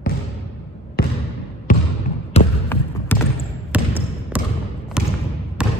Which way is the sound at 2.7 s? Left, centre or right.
Centre.